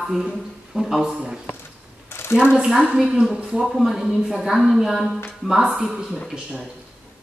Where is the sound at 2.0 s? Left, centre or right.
Left.